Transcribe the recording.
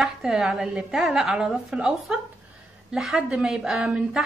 تحت على اللي بتاع، لا على الرف الأوسط لحد ما يبقى من تحت.